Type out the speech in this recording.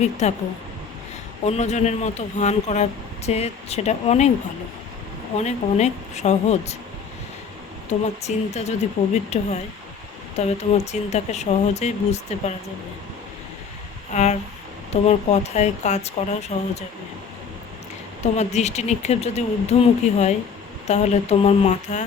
থাকো। অন্যজনের মতো ভান করার চেয়ে সেটা অনেক ভালো, অনেক অনেক সহজ। তোমার চিন্তা যদি পবিত্র হয়, তবে তোমার চিন্তাকে সহজেই বুঝতে পারা যাবে, আর তোমার কথায় কাজ করাও সহজ হবে। তোমার দৃষ্টি নিক্ষেপ যদি ঊর্ধ্বমুখী হয়, তাহলে তোমার মাথা।